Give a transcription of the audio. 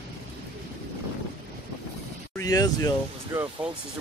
Years, yo. What's good, folks? It's your